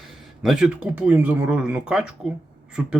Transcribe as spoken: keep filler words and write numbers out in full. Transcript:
Значить, купуємо заморожену качку. Супер.